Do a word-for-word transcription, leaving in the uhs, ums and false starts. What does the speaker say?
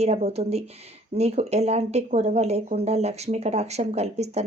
తీరబోతుంది. నీకు ఎలాంటి కొదవ లేకుండా లక్ష్మీ కటాక్షం కల్పిస్తాను.